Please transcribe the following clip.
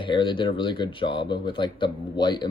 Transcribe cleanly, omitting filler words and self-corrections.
Hair, they did a really good job with like the white and